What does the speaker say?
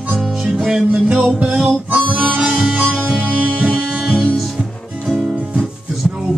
She'd win the Nobel Prize. 'Cause no.